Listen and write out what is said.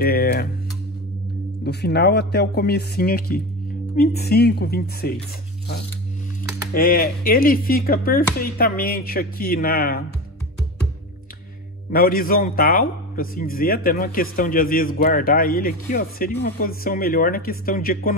Do final até o comecinho aqui, 25, 26, tá? Ele fica perfeitamente aqui na horizontal, por assim dizer, até numa questão de às vezes guardar ele aqui, ó, seria uma posição melhor na questão de economia.